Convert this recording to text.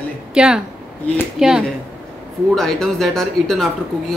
क्या? ये क्या? है food items that are eaten after cooking.